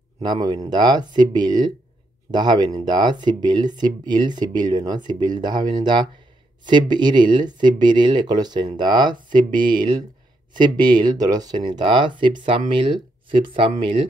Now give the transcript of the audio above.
9 වෙනිදා, සිබිල් 10 වෙනිදා, civil civil civil වෙනවා, සිබිල් 10 වෙනිදා, සිබ් ඉරිල් සිබ් ඉරිල් 11 වෙනිදා, සිබිල් සිබිල් 12 වෙනිදා, සිබ් සම්මිල් සිබ් සම්මිල්.